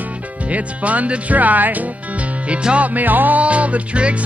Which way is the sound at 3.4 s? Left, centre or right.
Right.